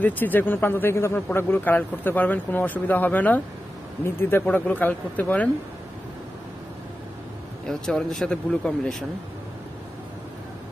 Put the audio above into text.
দিচ্ছি, যে কোনো প্রান্ত থেকে কিন্তু আপনার প্রোডাক্টগুলো কালেক্ট করতে পারবেন, কোনো অসুবিধা হবে না, নির্দ্বিধায় প্রোডাক্টগুলো কালেক্ট করতে পারেন। এ হচ্ছে অরেঞ্জের সাথে ব্লু কম্বিনেশন।